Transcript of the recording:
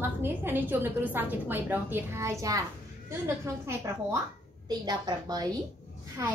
អស់គ្នាថ្ងៃនេះជួបនៅគ្រូសាជាថ្មីម្ដងទៀតហើយចាគឺនៅក្នុងថ្ងៃប្រហ័សទី18ខែ។